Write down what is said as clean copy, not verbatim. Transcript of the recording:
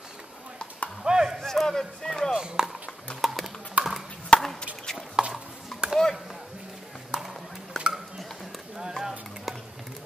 Point 7-0. Point.